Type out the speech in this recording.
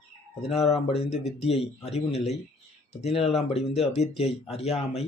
16ஆம் படி வந்து வித்தியை, அறிவு நிலை. 17ஆம் படி வந்து அவித்யை, அறியாமை.